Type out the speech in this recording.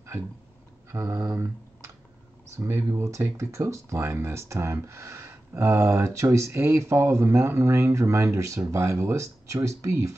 So maybe we'll take the coastline this time. Choice A, follow the mountain range, reminder survivalist. Choice B,